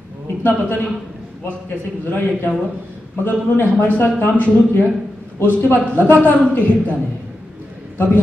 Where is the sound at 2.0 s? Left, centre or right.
Left.